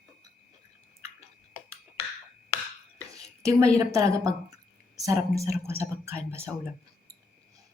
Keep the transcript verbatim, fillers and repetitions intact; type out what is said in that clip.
Ito yung mahirap talaga pag sarap na sarap ka sa pagkain ba sa ulam.